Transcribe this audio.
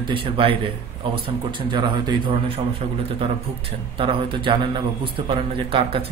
দেশের বাইরে অবস্থান করছেন, যারা হয়তো এই ধরনের সমস্যাগুলোতে তারা ভুগছেন, তারা হয়তো জানেন না বা বুঝতে পারেন না যে কার কাছে।